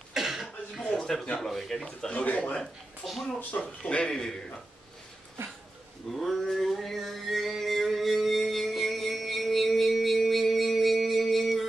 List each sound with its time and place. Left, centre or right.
0.1 s cough: centre
0.9 s a sound: centre
1.4 s a man's voice: centre
2.2 s speech: left
2.6 s a woman's voice: centre
3.3 s speech: left
4.1 s a man's voice: centre
6.1 s a sound: centre